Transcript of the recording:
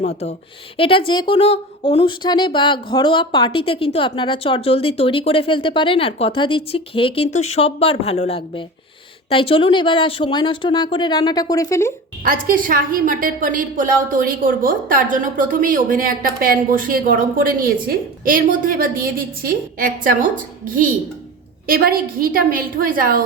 মতো। এটা যে কোনো অনুষ্ঠানে বা ঘরোয়া পার্টিতে কিন্তু আপনারা চটজলদি তৈরি করে ফেলতে পারেন, আর কথা দিচ্ছি খেয়ে কিন্তু সববার ভালো লাগবে। তাই চলুন এবার আর সময় নষ্ট না করে রান্নাটা করে ফেলি। আজকে শাহি মটর পনির পোলাও তৈরি করব। তার জন্য প্রথমেই ওভেনে একটা প্যান বসিয়ে গরম করে নিয়েছি। এর মধ্যে এবার দিয়ে দিচ্ছি 1 চামচ ঘি। এবারে ঘিটা মেল্ট হয়ে যাওয়া।